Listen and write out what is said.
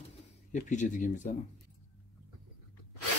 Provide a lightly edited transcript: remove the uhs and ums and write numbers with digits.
یه پیچ دیگه می‌زنم.